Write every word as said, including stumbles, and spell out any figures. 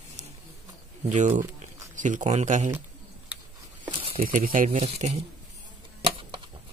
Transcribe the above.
जो सिलिकॉन का है, तो इसे भी साइड में रखते हैं।